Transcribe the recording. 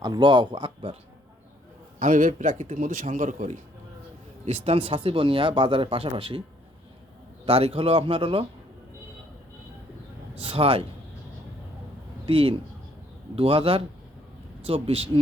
আল্লাহু আকবার। আমি এই প্রাকৃতিক মধু সংগ্রহ করি। স্থান সাচিবনিয়া বাজারের পাশাপাশি। তারিখ হলো আপনার হলো 6/3/2024।